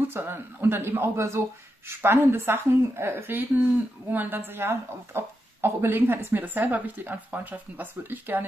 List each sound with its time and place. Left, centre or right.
0.1 s a woman's voice: right